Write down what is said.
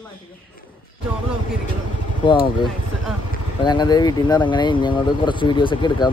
ചോറ് നോക്കിയിരിക്കുന്നു. പോവാം നമുക്ക്. അപ്പൊ ഞങ്ങൾ വീട്ടിൽ നിന്ന് ഇറങ്ങണേ. ഇനി അങ്ങോട്ട് കുറച്ച് വീഡിയോസൊക്കെ എടുക്കാൻ.